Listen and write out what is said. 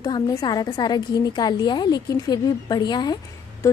तो हमने सारा का सारा घी निकाल लिया है, लेकिन फिर भी बढ़िया है। तो।